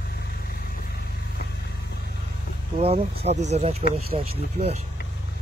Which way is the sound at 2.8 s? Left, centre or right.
Right.